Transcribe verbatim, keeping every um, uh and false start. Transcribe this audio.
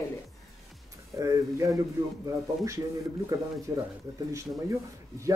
Я люблю повыше, я не люблю, когда натирают. Это лично мое. Я